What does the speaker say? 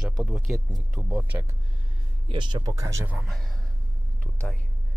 Podłokietnik, tu boczek. Jeszcze pokażę Wam tutaj.